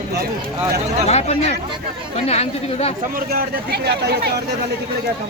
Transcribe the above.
काय पण नाही, पण नाही, आमच्या तिकडे जा. समोर घ्या अर्ध्या तिकडे, आता याच्या अर्धे झाले, तिकडे घ्या समोर.